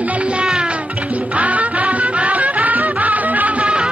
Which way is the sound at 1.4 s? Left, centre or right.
Right.